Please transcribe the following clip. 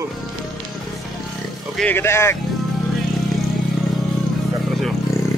Oke, kita ek. Terus yuk.